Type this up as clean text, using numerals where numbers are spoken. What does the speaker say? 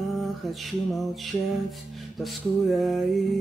Хочу молчать, тоскуя.